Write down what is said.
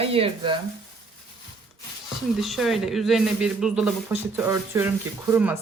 Ayırdım. Şimdi şöyle üzerine bir buzdolabı poşeti örtüyorum ki kurumasın.